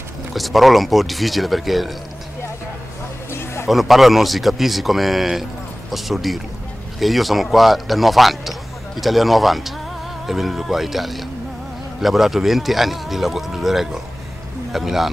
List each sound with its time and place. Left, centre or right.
0.3 s speech: centre
3.3 s a sound: left
3.6 s speech: centre